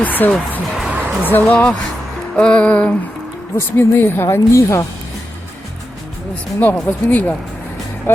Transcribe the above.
Селфі. Взяла восьминига, ніга. Восьминога, восьминига.